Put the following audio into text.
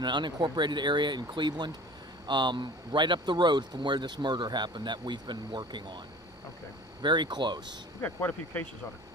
An unincorporated area in Cleveland, right up the road from where this murder happened that we've been working on. Okay. Very close. We've got quite a few cases on it.